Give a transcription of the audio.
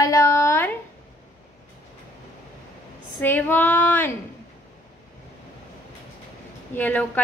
Color 7. Yellow.